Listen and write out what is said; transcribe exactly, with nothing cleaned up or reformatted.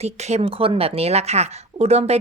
ที่เข้มข้นแบบนี้ล่ะค่ะ อุดมไป